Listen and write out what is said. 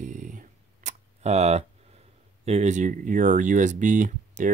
There is your USB. There.